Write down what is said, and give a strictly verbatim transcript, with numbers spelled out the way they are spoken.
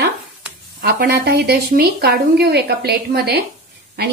आपण आता ही दशमी काढून घेऊ एका प्लेटमध्ये. आणि.